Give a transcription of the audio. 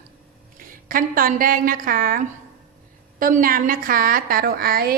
ขั้นตอนแรกนะคะ ต้มน้ำนะคะ Taruh air.